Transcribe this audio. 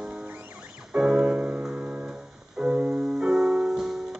(no speech)